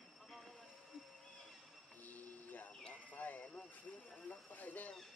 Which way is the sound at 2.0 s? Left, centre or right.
Left.